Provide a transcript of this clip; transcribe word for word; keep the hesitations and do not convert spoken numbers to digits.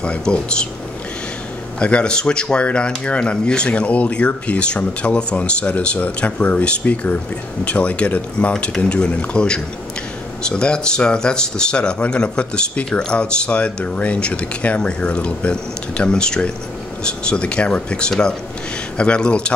Five volts. I've got a switch wired on here, and I'm using an old earpiece from a telephone set as a temporary speaker until I get it mounted into an enclosure. So that's, uh, that's the setup. I'm gonna put the speaker outside the range of the camera here a little bit to demonstrate so the camera picks it up. I've got a little